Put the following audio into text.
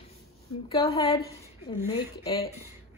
Go ahead and make it.